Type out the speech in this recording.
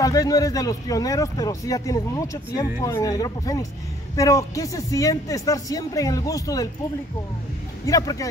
Tal vez no eres de los pioneros, pero sí ya tienes mucho tiempo en el Grupo Fénix. Pero, ¿qué se siente estar siempre en el gusto del público? Mira, porque